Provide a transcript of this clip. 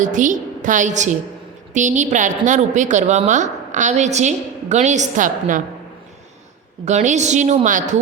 થી થાય છે. તેની પ્રાર્થના રૂપે કરવામાં આવે છે ગણેશ સ્થાપના. ગણેશજીનું માથું.